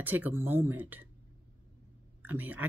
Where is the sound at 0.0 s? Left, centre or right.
Centre.